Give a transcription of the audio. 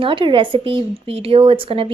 Not a recipe video, it's gonna be